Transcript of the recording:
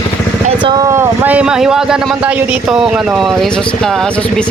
So may mahiwaga naman tayo dito ng ano, Asus.